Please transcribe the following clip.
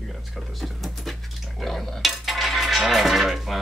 You're gonna have to cut this too. Well done. All right. Wow.